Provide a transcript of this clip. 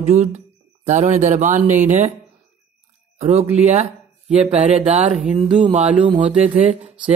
मौजूद दारों ने दरबान ने इन्हें रोक लिया। ये पहरेदार हिंदू मालूम होते थे।